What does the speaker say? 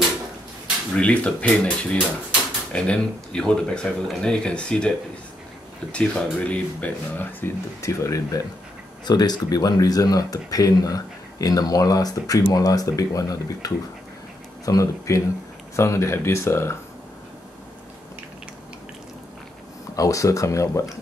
Relieve the pain actually lah. And then you hold the back side first, and then you can see that the teeth are really bad now. See, the teeth are really bad. So this could be one reason the pain in the molars, the premolars, the big one, the big tooth. Some of the pain, some of they have this ulcer coming out, but